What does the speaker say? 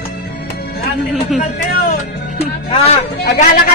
Agala ka.